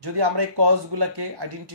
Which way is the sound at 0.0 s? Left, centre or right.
Right.